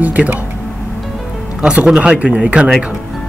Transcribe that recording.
いいけど、あそこの廃墟には行かないから。